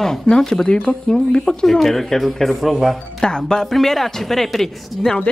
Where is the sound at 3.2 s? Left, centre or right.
Centre.